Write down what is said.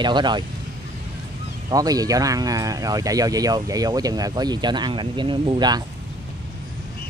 Đâu hết rồi. Có cái gì cho nó ăn rồi chạy vô, chạy vô, chạy vô cái chừng là có gì cho nó ăn là nó bu ra.